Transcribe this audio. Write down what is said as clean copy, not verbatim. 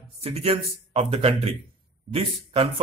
citizens of the country. This confers